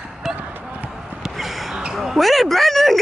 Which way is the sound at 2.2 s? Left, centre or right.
Centre.